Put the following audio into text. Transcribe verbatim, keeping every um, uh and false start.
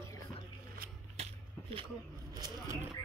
देखो।